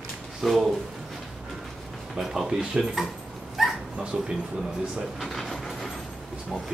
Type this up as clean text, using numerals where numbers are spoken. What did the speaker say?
So by palpation, you can not so painful on this side. It's more painful.